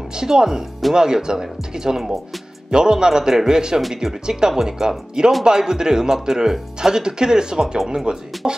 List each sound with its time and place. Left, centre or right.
0.1 s speech: right
8.4 s music: centre